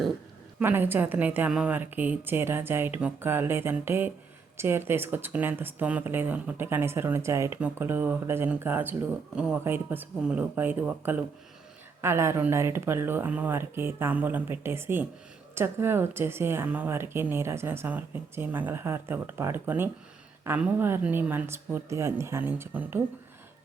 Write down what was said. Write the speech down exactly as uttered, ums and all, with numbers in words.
మనకు చేతనైతే అమ్మవారికి చీర, జాకెట్ ముక్క, లేదంటే చీర తీసుకొచ్చుకునేంత స్తోమత లేదు అనుకుంటే కనీసం రెండు జాకెట్ ముక్కలు, ఒక డజన్ గాజులు, ఒక ఐదు పసుపు కొమ్ములు, ఒక ఐదు ఒక్కలు, అలా రెండు అరటిపళ్ళు అమ్మవారికి తాంబూలం పెట్టేసి చక్కగా వచ్చేసి అమ్మవారికి నీరాజనం సమర్పించి మంగళహారతి ఒకటి పాడుకొని అమ్మవారిని మనస్ఫూర్తిగా ధ్యానించుకుంటూ.